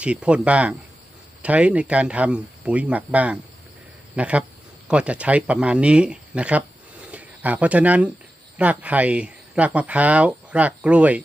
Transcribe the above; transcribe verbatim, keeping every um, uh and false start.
ฉีดพ่นบ้าง ใช้ในการทำปุ๋ยหมักบ้าง นะครับก็จะใช้ประมาณนี้นะครับ เพราะฉะนั้นรากไผ่รากมะพร้าวรากกล้วย